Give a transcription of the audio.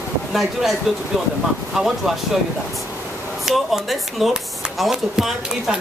Nigeria is going to be on the map. I want to assure you that. So on this note, I want to thank each and